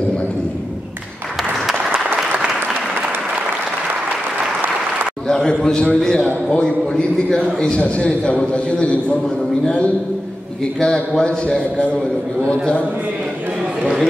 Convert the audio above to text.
Del macrismo. La responsabilidad hoy política es hacer estas votaciones en forma nominal y que cada cual se haga cargo de lo que vota, porque